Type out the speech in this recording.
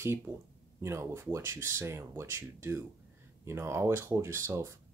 People, you know, with what you say and what you do. You know, always hold yourself.